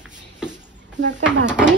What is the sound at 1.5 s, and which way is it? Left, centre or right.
Speech, centre.